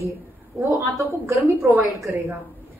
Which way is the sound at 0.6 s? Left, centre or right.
Right.